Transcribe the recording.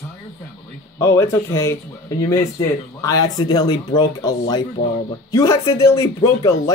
Oh, it's okay. And you missed it. I accidentally broke a light bulb. You accidentally broke a light